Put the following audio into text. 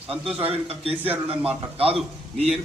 సంతోష్ రావు వెనుక కేసీఆర్ ఉండని మాట్లాడు కాదు, నీ.